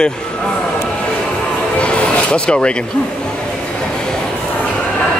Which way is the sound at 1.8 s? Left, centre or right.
Left.